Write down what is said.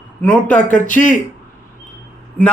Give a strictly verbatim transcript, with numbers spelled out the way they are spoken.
NOTA கட்சி.